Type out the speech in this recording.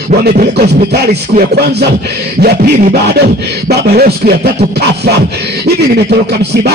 Wamepeleka hospitali siku ya kwanza, ya pili bado, baba leo siku ya tatu kafa. Hivi nimetoroka msiba.